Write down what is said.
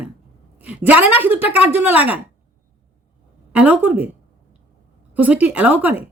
জানে না সিঁদুরটা কার জন্য লাগায়। অ্যালাউ করবে? সোসাইটি অ্যালাউ করে?